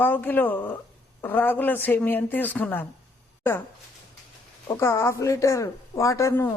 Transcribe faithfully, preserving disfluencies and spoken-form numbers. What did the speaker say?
పావు కిలో రాగుల సేమియాని తీసుకున్నాను. ఒక హాఫ్ లీటర్ వాటర్ను.